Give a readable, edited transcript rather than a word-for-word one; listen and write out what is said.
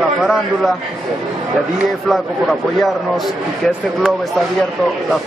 La farándula y a DJ Flaco por apoyarnos y que este club está abierto.